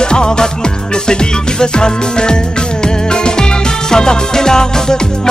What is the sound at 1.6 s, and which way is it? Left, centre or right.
Music, left.